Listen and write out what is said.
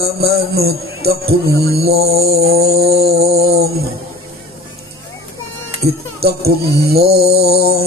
Amanu ittaqullah.